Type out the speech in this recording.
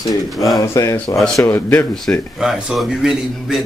Shit, you know what I'm saying? So I show a different shit. Right. So if you really been